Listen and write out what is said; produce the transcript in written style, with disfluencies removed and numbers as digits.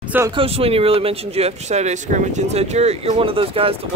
So Coach Swinney really mentioned you after Saturday's scrimmage and said you're one of those guys to